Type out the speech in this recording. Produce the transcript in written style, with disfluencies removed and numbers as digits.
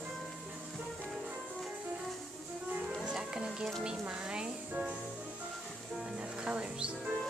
Is that going to give me my enough colors?